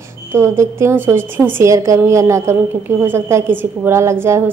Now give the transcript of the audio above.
तो देखती हूँ, सोचती हूँ शेयर करूँ या ना करूँ, क्योंकि हो सकता है किसी को बुरा लग जाए, हो।